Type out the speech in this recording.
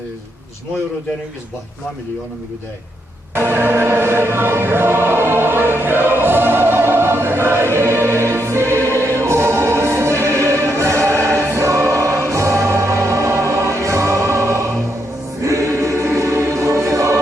З моєю родиною і з багатьма мільйонами людей.